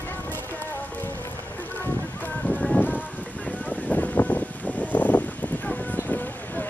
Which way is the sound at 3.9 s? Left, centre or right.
Centre.